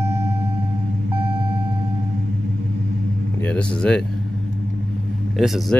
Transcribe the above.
Yeah, this is it. This is